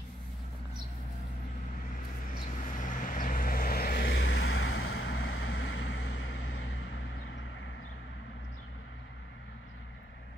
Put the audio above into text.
(no speech)